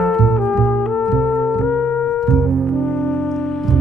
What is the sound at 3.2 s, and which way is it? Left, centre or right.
Music, centre.